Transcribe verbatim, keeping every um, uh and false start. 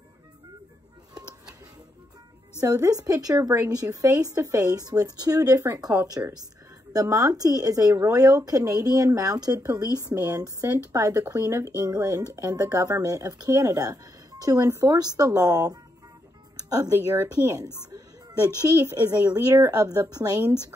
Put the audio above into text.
So this picture brings you face to face with two different cultures. The Mountie is a Royal Canadian Mounted Policeman sent by the Queen of England and the Government of Canada to enforce the law of the Europeans. The chief is a leader of the Plains.